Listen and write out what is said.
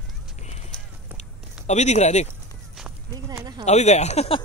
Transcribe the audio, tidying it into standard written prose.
अभी दिख रहा है, देख। दिख रहा है ना? हाँ। अभी गया।